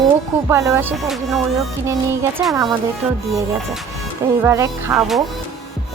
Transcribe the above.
ও খুব ভালোবাসে, তাই জন্য ওও কিনে নিয়ে গেছে আর আমাদেরকেও দিয়ে গেছে। তো এইবারে খাবো।